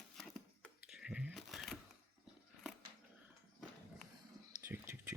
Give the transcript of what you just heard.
Чик. Чик, чик, чик.